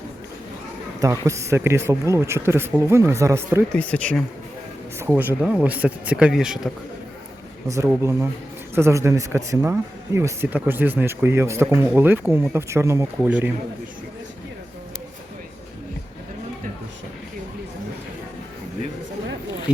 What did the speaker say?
Так, ось це крісло було 4,5, зараз 3 тисячі. Схоже, да? Ось це цікавіше так зроблено. Це завжди низька ціна. І ось ці також зі знижкою є в такому оливковому та в чорному кольорі.